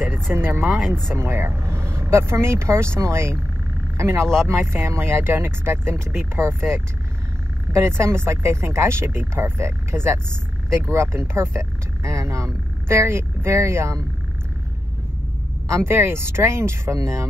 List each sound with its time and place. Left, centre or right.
0.1 s speech: right
0.7 s speech: centre
1.1 s speech: right
15.7 s speech: right